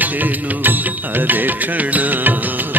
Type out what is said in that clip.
ಅರೆ ಕ್ಷಣ.